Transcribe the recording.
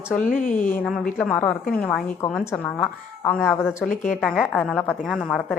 சொல்லி நம்ம வீட்டில் மரம் இருக்குது, நீங்கள் வாங்கிக்கோங்கன்னு சொன்னாங்களாம். அவங்க அதை சொல்லி கேட்டாங்க. அதனால் பார்த்திங்கன்னா அந்த மரத்தை.